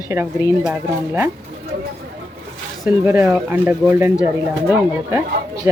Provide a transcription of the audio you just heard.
Shade of green பேக்ரவுண்டில் silver and golden ஜரியில் வந்து உங்களுக்கு.